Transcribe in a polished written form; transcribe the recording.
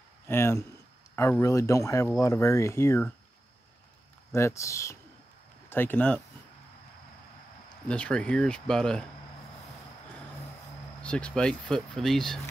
And I really don't have a lot of area here that's taken up. This right here is about a 6 by 8 foot for these.